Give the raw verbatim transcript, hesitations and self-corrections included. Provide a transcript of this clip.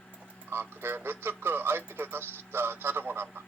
아, 그래. 네트워크 아이피를 다시 자, 자동으로 한번.